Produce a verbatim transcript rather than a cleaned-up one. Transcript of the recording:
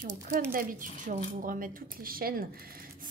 Comme d'habitude, je vous remets toutes les chaînes.